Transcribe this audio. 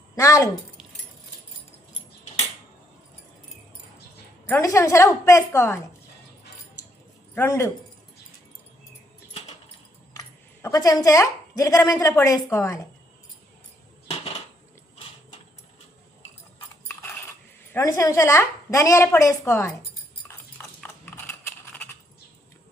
4. 2 చెంచాల ఉప్పు వేసుకోవాలి. 2. 1 చెంచా జీలకర్ర మెంతుల పొడి వేసుకోవాలి. 2 చెంచాల ధనియాల పొడి వేసుకోవాలి.